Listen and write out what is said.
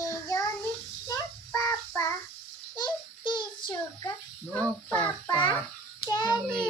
Johnny, yes, Papa. Eat the sugar, no, Papa. Tell.